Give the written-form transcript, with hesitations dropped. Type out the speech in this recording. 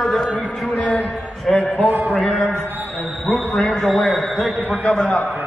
That we tune in and vote for him and root for him to win. Thank you for coming out.